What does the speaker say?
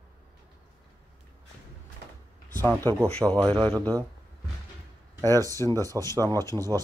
Sanitar qovşağı ayrı-ayrıdır. Əgər sizin də satışda əmlakınız varsa,